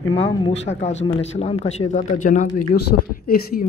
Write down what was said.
इमाम मूसा काज़िम अलैहिस्सलाम का शहज़ादा जनाब यूसुफ इसी।